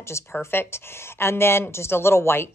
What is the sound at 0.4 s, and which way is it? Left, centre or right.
A woman's voice, left.